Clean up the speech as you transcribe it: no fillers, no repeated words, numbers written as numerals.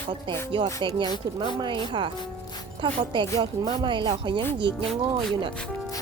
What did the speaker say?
เขาแตกยอดแตกหยังขึ้นมาใหม่ค่ะ ถ้าเขาแตกยอดขึ้นมาใหม่แล้วเขายังหยิกยังงออยู่น่ะ